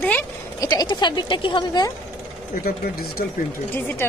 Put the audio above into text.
এটা ফ্যাব্রিকটা কি হবে ভাইয়া? এটা আপনার digital print. Digital.